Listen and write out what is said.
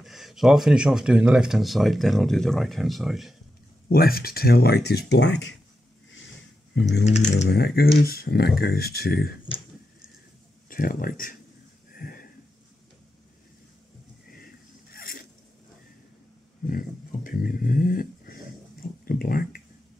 So I'll finish off doing the left hand side, then I'll do the right hand side. Left tail light is black, and we all know where that goes, and that goes to tail light. Pop him in there, pop the black.